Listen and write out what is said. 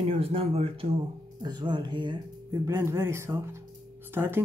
Use number 2 as well here. We blend very soft, starting.